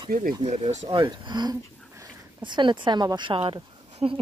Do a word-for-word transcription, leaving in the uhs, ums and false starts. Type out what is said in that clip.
Spielt nicht mehr, der ist alt. Das findet Sam aber schade.